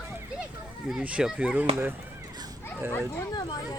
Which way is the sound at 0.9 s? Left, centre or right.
Centre.